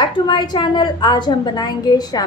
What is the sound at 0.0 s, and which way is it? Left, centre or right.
A woman's voice, centre.